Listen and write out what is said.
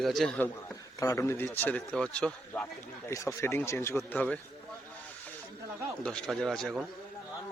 ঠিক আছে, সব টানাটুনি দিচ্ছে, দেখতে পাচ্ছ। এইসব সেটিং চেঞ্জ করতে হবে। 10টা হাজার আছে এখন।